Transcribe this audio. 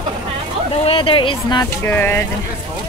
The weather is not good.